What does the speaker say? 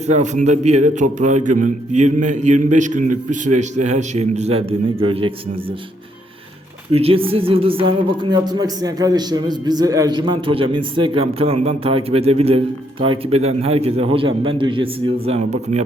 Etrafında bir yere toprağa gömün. 20-25 günlük bir süreçte her şeyin düzeldiğini göreceksinizdir. Ücretsiz yıldızname bakımı yaptırmak isteyen kardeşlerimiz bizi Ercüment Hocam Instagram kanalından takip edebilir. Takip eden herkese hocam ben de ücretsiz yıldızname bakımı